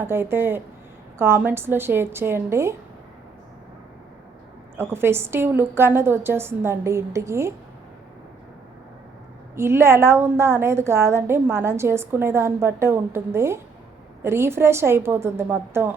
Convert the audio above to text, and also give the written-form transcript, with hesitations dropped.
నాకైతే కామెంట్స్లో షేర్ చేయండి. ఒక ఫెస్టివ్ లుక్ అన్నది వచ్చేస్తుందండి ఇంటికి. ఇల్లు ఎలా ఉందా అనేది కాదండి, మనం చేసుకునే దాన్ని బట్టే ఉంటుంది. రీఫ్రెష్ అయిపోతుంది మొత్తం.